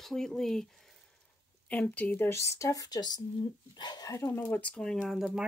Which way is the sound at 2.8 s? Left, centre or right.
Left.